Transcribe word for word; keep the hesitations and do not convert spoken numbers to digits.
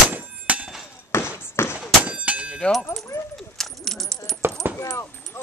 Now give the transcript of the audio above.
There you go. Oh, really? Uh-huh. Well.